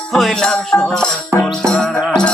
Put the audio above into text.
হইলাম সকল হারা।